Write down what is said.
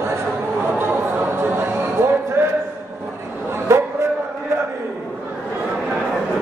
Bortes, Dobre Mariani.